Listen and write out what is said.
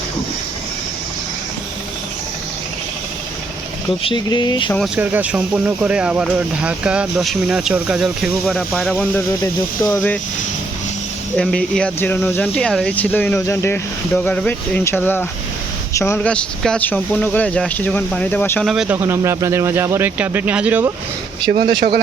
খুব শীঘ্রই সংস্কার কাজ সম্পূর্ণ করে আবারও ঢাকা দশমিনা চরকাজল খেপুপাড়া পায়রাবন্দর রুটে যুক্ত হবে এমভি ইয়াদ জিরো নৌযানটি। আর এই ছিল এই নৌযানটির ডগার বেড। ইনশাল্লাহ সংস্কার কাজ সম্পূর্ণ করে জাহাজটি যখন পানিতে বসানো হবে তখন আমরা আপনাদের মাঝে আবারও একটা আপডেট নিয়ে হাজির হব। সে পর্যন্ত সকলে।